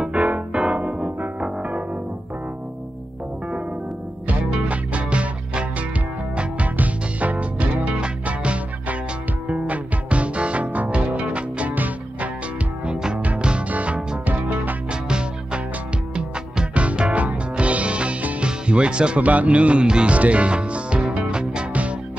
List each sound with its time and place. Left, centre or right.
0.1 s music: right
4.6 s music: right
11.7 s music: right
12.8 s music: right
13.7 s music: right
14.9 s music: right
19.2 s speech: right
20.2 s music: right